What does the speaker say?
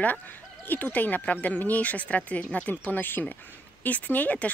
I tutaj naprawdę mniejsze straty na tym ponosimy. Istnieje też